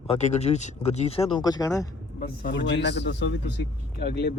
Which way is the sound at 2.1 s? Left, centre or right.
Left.